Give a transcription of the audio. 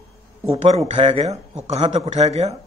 ऊपर उठाया गया। और कहाँ तक उठाया गया?